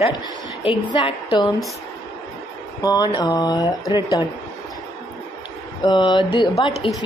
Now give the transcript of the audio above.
Exact terms on return. But if